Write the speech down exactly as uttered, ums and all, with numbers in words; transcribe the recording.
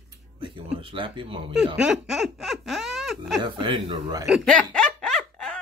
Make you wanna slap your mama, y'all. Left and the right.